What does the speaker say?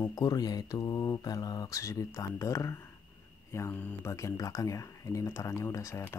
Ukur yaitu pelek Suzuki Thunder yang bagian belakang ya. Ini meterannya udah saya